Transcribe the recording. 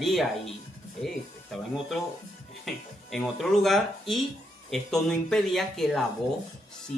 Y estaba en otro lugar, y esto no impedía que la voz